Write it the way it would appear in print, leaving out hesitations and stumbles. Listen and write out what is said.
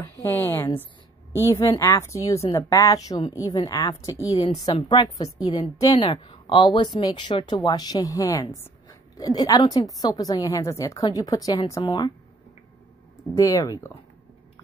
Hands. Even after using the bathroom, even after eating some breakfast, eating dinner, always make sure to wash your hands. I don't think the soap is on your hands as yet. Could you put your hands some more? There we go.